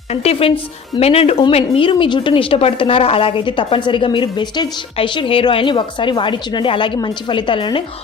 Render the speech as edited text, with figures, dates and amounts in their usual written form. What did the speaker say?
అంతే friends, men and women మీరు మీ జుట్టును ఇష్టపడుతున్నారా? అలాగైతే తప్పనిసరిగా మీరు వెస్టేజ్ ఐషర్ హెయిర్ ఆయిల్ని ఒకసారి వాడి చూడండి. అలాగే మంచి ఫలితాలను.